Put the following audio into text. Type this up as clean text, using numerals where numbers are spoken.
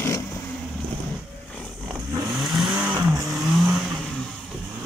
(no speech)